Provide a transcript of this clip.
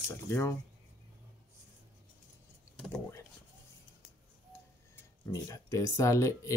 Salió. Bueno. Mira, te sale.